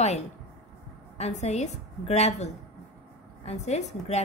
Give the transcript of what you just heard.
Answer is gravel. Answer is gravel.